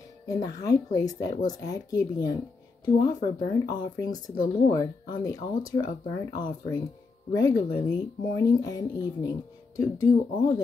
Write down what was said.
in the high place that was at Gibeon, to offer burnt offerings to the Lord on the altar of burnt offering, regularly morning and evening, to do all